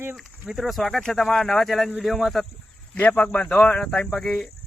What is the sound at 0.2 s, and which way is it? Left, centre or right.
Speech, centre.